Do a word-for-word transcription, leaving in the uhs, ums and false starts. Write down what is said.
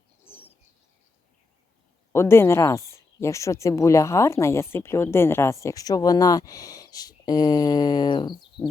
Один раз. Якщо цибуля гарна, я сиплю один раз. Якщо вона е,